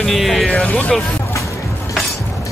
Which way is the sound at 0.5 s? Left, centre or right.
Centre.